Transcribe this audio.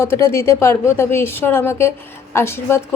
কতটা দিতে পারবো, তবে ঈশ্বর আমাকে আশীর্বাদ।